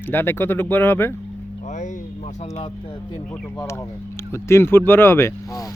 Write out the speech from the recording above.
Data কতটুকু বড় হবে? ওই মাশাআল্লাহ 3 ফুট বড় হবে। 3 ফুট বড় হবে। হ্যাঁ।